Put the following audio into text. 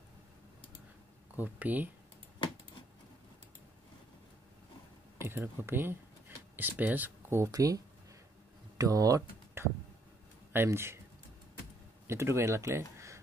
Copy, এখানে copy space copy dot IMG, এতটুকু লাগলে।